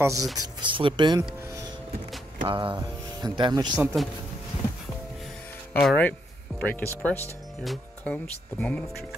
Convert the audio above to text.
Causes it to slip in and damage something. All right, brake is pressed. Here comes the moment of truth.